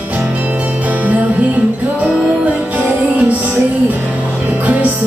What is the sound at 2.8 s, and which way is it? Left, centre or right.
Music, right.